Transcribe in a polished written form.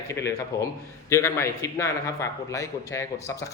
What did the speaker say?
คลิปไปเลยครับผม เจอกันใหม่คลิปหน้านะครับ ฝากกดไลค์กดแชร์กด Subscribe.